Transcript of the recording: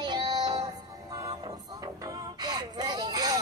Get ready.